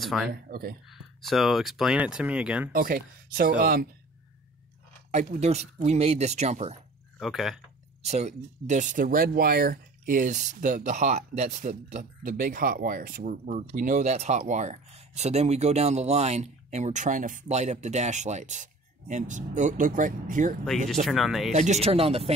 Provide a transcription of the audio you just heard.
It's fine. Okay. So explain it to me again. Okay. So we made this jumper. Okay. So the red wire is the hot. That's the big hot wire. So we know that's hot wire. So then we go down the line and we're trying to light up the dash lights. And look right here. Like you just turned on the AC. I just turned on the fan.